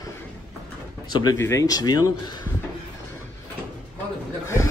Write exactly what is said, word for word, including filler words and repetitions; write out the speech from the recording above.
Sobreviventes vindo.